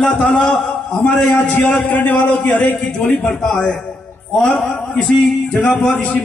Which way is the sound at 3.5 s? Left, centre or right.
Centre.